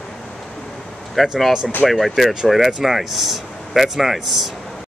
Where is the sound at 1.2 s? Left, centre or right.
Centre.